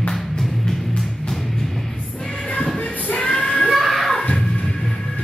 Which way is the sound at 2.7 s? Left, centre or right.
Left.